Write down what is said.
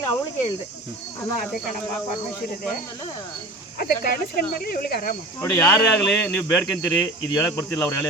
ಅವಳಿಗೆ ಹೇಳ್ದೆ, ಅಮ್ಮ ಅದೇ ಕಣಮ್ಮ ಪರಮೇಶ್ವರಿ ಇದೆ, ಅದೇ ಕಾಣಿಸ್ಕೊಂಡ್ಮೇಲೆ ಇವಳಿಗೆ ಆರಾಮ. ನೋಡಿ, ಯಾರೇ ಆಗಲಿ ನೀವು ಬೇಡ್ಕೊಂತೀರಿ, ಇದು ಹೇಳಕ್ ಬರ್ತಿಲ್ಲ ಅವ್ರು ಹೇಳಿ.